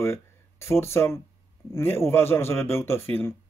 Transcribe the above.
Twórcom. Nie uważam, żeby był to film.